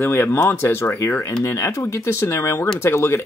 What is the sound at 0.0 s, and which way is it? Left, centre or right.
Speech, left.